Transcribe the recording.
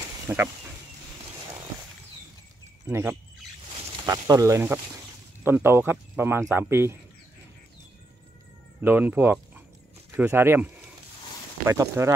นะครับ นี่ครับ ตัดต้นเลยนะครับ ต้นโตครับประมาณ3 ปี โดนพวก ฟิวซาเรียม ไฟทอปเทอร่า